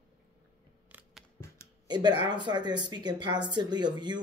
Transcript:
But I don't feel like they're speaking positively of you.